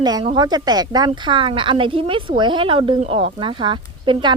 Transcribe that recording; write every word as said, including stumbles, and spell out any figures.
แขนงของเขาจะแตกด้านข้างนะ อันไหนที่ไม่สวยให้เราดึงออกนะคะ เป็นการ